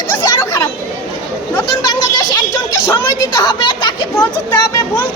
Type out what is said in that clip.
আরো খারাপ। নতুন বাংলাদেশ একজনকে সময় দিতে হবে, তাকে বলতে হবে।